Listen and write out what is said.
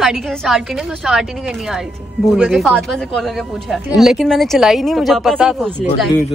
गाड़ी कैसे स्टार्ट करनी है, तो स्टार्ट ही नहीं करनी आ रही थी, भूल गई थी। फातिमा से कॉल करके पूछा, लेकिन मैंने चलाई नहीं, मुझे पता था।